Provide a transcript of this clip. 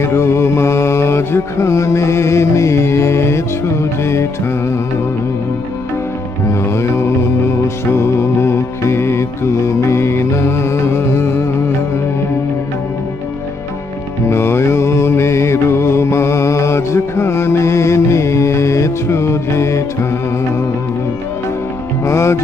মাঝখানে নিয়েছ যে ঠাঁই, নয়ন সম্মুখে তুমি নাই। নয়নের মাঝখানে নিয়েছ যে ঠাঁই, আজ।